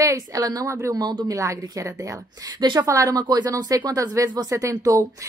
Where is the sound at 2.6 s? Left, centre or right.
Right.